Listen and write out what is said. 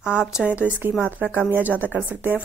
आप चाहें तो इसकी मात्रा कम या ज़्यादा कर सकते हैं।